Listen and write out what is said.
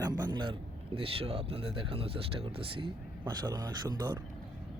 গ্রাম বাংলার দৃশ্য আপনাদের দেখানোর চেষ্টা করতেছি। মাশাআল্লাহ, অনেক সুন্দর।